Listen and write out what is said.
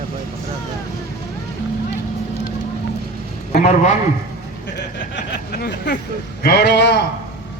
Number 1 గౌరవ.